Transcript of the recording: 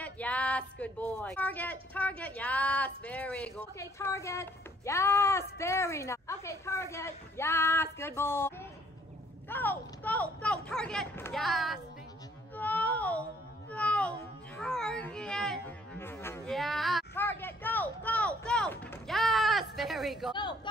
Yes, good boy. Target, target, yes, very good. Okay, target, yes, very nice. Okay, target, yes, good boy. Go, go, go, target, yes. Go, go, target. Yeah, target, go, go, go. Yes, very good. Go, go.